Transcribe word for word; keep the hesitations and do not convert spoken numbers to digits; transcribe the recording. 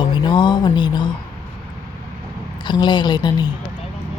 ไหมเนาะวันนี้เนาะ ครั้งแรกเลยนะนี่